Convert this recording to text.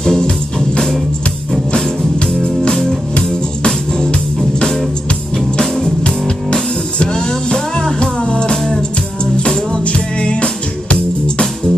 Times are hard and times will change.